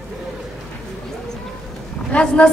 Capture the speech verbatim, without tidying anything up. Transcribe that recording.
Раз.